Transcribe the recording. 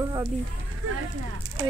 Abi.